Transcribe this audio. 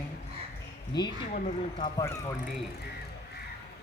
నీటి వనరులను కాపాడుకోండి.